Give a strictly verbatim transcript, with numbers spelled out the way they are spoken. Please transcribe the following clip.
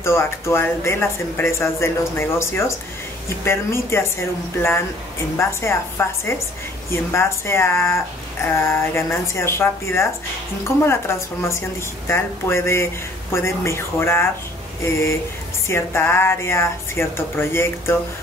Actual de las empresas, de los negocios, y permite hacer un plan en base a fases y en base a, a ganancias rápidas en cómo la transformación digital puede, puede mejorar eh, cierta área, cierto proyecto.